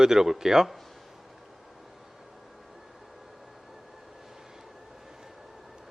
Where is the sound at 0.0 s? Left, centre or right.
Centre.